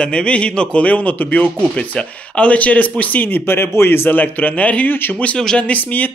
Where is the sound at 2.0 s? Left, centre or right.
Left.